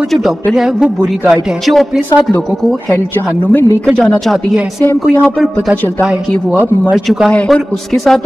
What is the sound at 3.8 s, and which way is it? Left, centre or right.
Speech, centre.